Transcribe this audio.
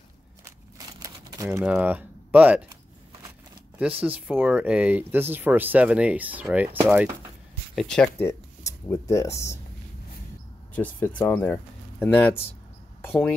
And but this is for a 7/8, right? So I checked it with this. Just fits on there, and that's